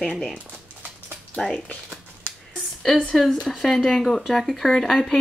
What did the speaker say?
Fandangle. Like, this is his Fandangle jacket card. I paid